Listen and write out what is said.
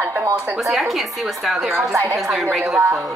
Well, see, I can't see what style they are just because they're in regular clothes.